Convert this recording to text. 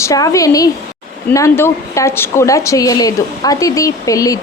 శ్రావ్యని నందు టచ్ కూడా చేయలేదు. అతిథి పెళ్ళి.